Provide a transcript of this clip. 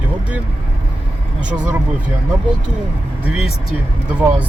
Годин. Ну, що заробив я на болту 202.